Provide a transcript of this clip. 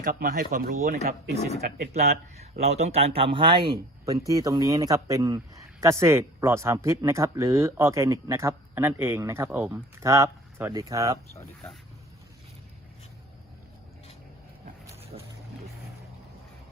ครับมาให้ความรู้นะครับอินทรีย์สกัดเอ็ดลาดเราต้องการทำให้พื้นที่ตรงนี้นะครับเป็นเกษตรปลอดสารพิษนะครับ หรือออร์แกนิกนะครับอันนั้นเองนะครับผมครับ สวัสดีครับ สวัสดีครับ